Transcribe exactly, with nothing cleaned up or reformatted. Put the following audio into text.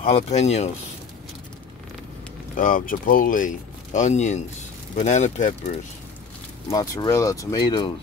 Jalapenos, uh, chipotle, onions, banana peppers, mozzarella, tomatoes.